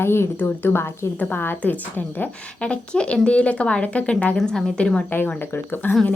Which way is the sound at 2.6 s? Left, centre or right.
Centre.